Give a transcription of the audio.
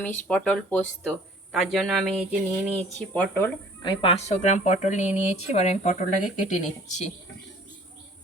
নিরামিষ পটল পোস্ত, তার জন্য আমি এই যে নিয়ে নিয়েছি পটল, আমি 500 গ্রাম পটল নিয়ে নিয়েছি। এবার আমি পটলটাকে কেটে নিচ্ছি।